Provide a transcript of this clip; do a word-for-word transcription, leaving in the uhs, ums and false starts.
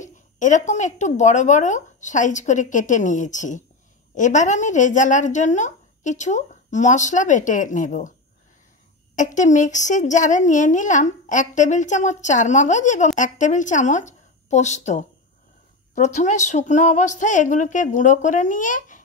এরকম একটু বড় বড় সাইজ করে কেটে নিয়েছি। এবার আমি রেজালার জন্য কিছু মশলা বেটে নেব। একটি মিক্সির জারে নিয়ে নিলাম এক টেবিল চামচ চারমগজ এবং এক টেবিল চামচ পোস্ত। প্রথমে শুকনো অবস্থায় এগুলোকে গুঁড়ো করে নিয়ে।